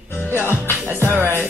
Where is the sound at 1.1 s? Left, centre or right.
Right.